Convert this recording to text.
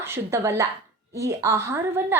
ಶುದ್ಧವಲ್ಲ. ಈ ಆಹಾರವನ್ನು.